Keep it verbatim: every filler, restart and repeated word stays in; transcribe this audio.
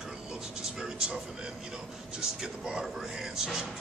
Her look just very tough and then, you know, just get the ball out of her hands so she can.